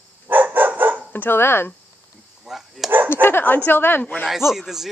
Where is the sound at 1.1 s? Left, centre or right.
Left.